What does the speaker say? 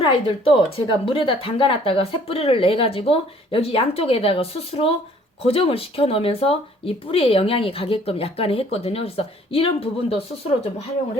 아이들도 제가 물에다 담가놨다가 새 뿌리를 내가지고 여기 양쪽에다가 스스로 고정을 시켜 놓으면서 이 뿌리에 영향이 가게끔 약간의 했거든요. 그래서 이런 부분도 스스로 좀 활용을.